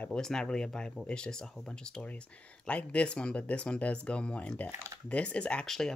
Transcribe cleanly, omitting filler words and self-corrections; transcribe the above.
It's not really a Bible. It's just a whole bunch of stories like this one, but this one does go more in depth. This is actually a